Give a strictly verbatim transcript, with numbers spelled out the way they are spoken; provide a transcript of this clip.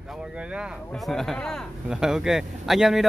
Chào mọi người nhá. Rồi ok, anh em đi đâu?